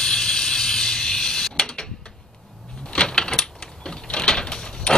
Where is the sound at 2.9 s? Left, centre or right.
Left.